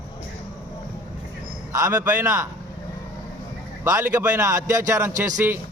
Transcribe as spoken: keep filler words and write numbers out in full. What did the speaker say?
ఆమె పైన, బాలిక పైన అత్యాచారం చేసి.